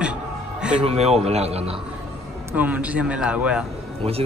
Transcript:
为什么没有我们两个呢？因为我们之前没来过呀。我们现。